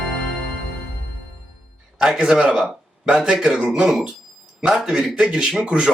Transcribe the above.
Herkese merhaba. Ben Tekkare grubundan Umut. Mert'le birlikte girişimin kurucu